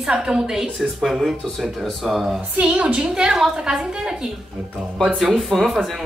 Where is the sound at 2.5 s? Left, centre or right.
Right.